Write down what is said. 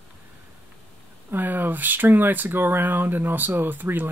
I have string lights that go around and also three